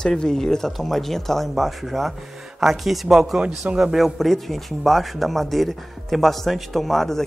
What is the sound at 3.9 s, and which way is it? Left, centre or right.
Speech, centre.